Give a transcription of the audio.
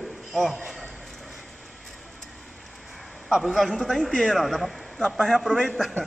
Ó. Ah, mas a junta tá inteira, ó. Dá pra reaproveitar.